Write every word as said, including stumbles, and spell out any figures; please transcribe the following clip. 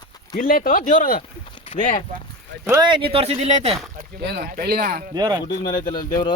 ಇಲ್ಲೈತೋ ದೇವ್ರು. ಏ ಓಯ್, ನೀ ತೋರ್ಸಿದ್ ಇಲ್ಲೈತೆ. ಏನು ಬೆಳ್ಳಿನ? ದೇವ್ರ. ಗುಡ್ಡದ ಮೇಲೆ ಐತಲ್ಲ ದೇವ್ರು.